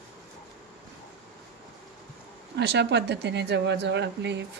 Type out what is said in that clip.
अशा पद्धतीने जवळजवळ आपली.